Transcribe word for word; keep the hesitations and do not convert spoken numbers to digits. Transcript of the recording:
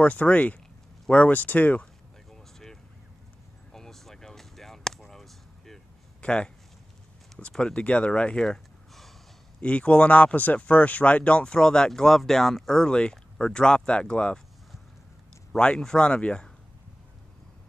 Three. Where was two? Like almost here. Almost like I was down before I was here. Okay. Let's put it together right here. Equal and opposite first, right? Don't throw that glove down early or drop that glove. Right in front of you.